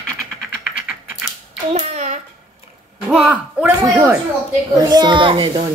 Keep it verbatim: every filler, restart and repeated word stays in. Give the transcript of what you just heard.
うわ、俺も用紙持ってくる。そうだね。